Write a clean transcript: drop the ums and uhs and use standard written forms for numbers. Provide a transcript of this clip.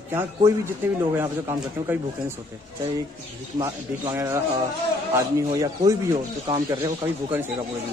यहाँ कोई भी जितने भी लोग हैं यहाँ पे जो काम करते हैं वो कभी भूखे नहीं सोते, चाहे एक भीख मांगने वाला आदमी हो या कोई भी हो जो काम कर रहे हैं वो कभी भूखा नहीं सोएगा पूरे दिन।